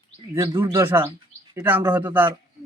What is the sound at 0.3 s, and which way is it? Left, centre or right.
Speech, centre.